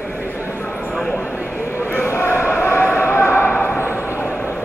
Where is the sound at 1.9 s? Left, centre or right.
Left.